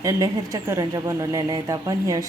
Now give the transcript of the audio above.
Yellow हेअरच्या करंज्या बनवलेल्या आहेत आपण. हे.